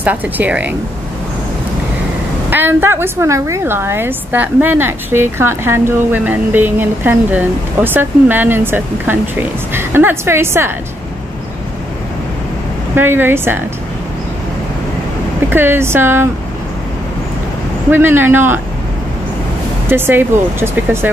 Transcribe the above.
Started cheering. And that was when I realized that men actually can't handle women being independent, or certain men in certain countries. And that's very sad. Very, very sad. Because women are not disabled just because they're